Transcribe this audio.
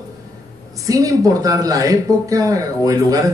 Sin importar la época o el lugar.